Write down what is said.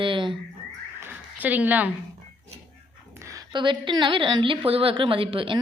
சரிங்களா? இப்போ வெட்டுனாவே ரெண்டுலேயும் பொதுவாக இருக்கிற மதிப்பு. என்ன?